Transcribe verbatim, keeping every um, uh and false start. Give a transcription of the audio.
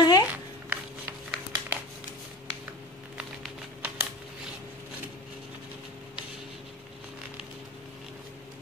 है।